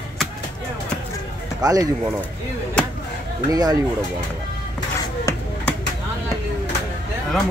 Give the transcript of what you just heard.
காலேஜுக்கு போனோம். இன்றைக்கி லீவ் விட போகிறாங்க. அதெல்லாம்.